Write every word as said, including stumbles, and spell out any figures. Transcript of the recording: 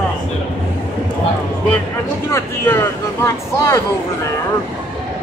But I'm looking at the, uh, the Mach five over there.